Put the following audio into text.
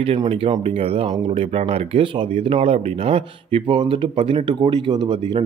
Retain பண்ணிக்கிறோம் அப்படிங்கிறது அவங்களுடைய பிளானாக இருக்குது. ஸோ அது எதனால அப்படின்னா இப்போ வந்துட்டு 18 கோடிக்கு வந்து பார்த்தீங்கன்னா.